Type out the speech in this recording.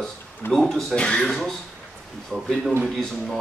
Das Blut des Herrn Jesus in Verbindung mit diesem neuen.